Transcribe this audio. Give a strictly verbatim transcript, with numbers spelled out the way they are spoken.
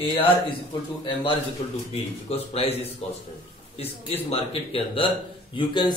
A R is equal to M R is equal to B because price is constant. इस इस market के अंदर you can.